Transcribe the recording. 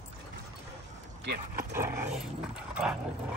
Get.